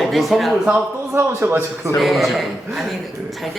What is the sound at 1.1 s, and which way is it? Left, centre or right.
Speech, right.